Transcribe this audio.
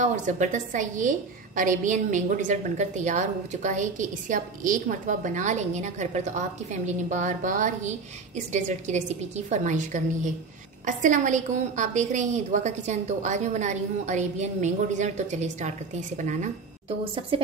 और ज़बरदस्त सा ये Arabian mango dessert बनकर तैयार हो चुका है कि इसे आप एक मरतबा बना लेंगे ना घर पर तो आपकी फैमिली ने बार बार ही इस डेजर्ट की रेसिपी की फरमाइश करनी है। अस्सलाम वालेकुम, आप देख रहे हैं दुआ का किचन। तो आज मैं बना रही हूँ Arabian mango dessert. तो चलिए स्टार्ट करते हैं इसे बनाना। तो सबसे